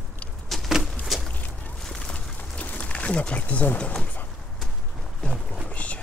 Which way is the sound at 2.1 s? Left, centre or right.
Left.